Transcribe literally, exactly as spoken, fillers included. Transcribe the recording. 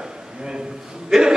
Amen.